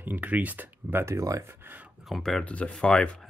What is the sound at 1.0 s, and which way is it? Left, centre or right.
Speech, right.